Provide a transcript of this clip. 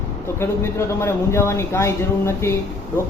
તો ખેડૂત મિત્રો, તમારે મૂંઝાવાની કાંઈ જરૂર નથી.